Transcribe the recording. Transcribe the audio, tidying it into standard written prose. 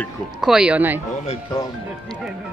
Koji onaj? Onaj tamo.